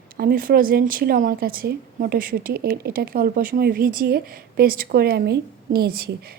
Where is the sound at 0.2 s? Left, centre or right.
Right.